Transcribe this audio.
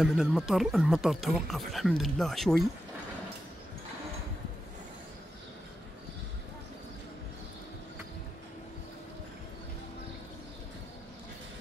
من المطر، المطر توقف الحمد لله شوي.